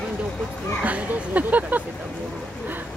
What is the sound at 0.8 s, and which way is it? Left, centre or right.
Speech, right.